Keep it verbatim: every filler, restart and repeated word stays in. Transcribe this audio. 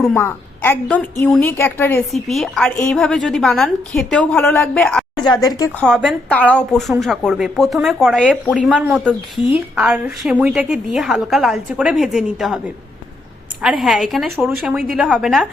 কুরমা একদম ইউনিক একটা রেসিপি, আর এইভাবে যদি বানান খেতেও ভালো লাগবে, আর যাদেরকে খাওয়াবেন তারাও প্রশংসা করবে। প্রথমে কড়াইয়ে পরিমাণ মতো ঘি আর সেমুইটাকে দিয়ে হালকা লালচে করে ভেজে নিতে হবে। আর হ্যাঁ, এখানে সরু সেমুই দিলে হবে না।